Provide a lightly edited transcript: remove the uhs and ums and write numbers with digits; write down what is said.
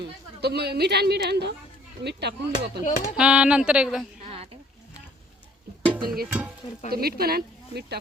तो मीठ आण, मीठ आण, तो मीठ टाकून देऊ आपण. हा, नंतर एकदा. पण घे. तो मीठ पण आण, मीठ टाक.